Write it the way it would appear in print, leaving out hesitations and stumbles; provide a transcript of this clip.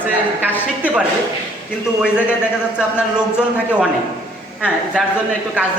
কাজ শিখতে পারবে, কিন্তু ওই জায়গায় দেখা যাচ্ছে আপনার লোকজন থাকে অনেক, হ্যাঁ, যার জন্য একটু কাজ।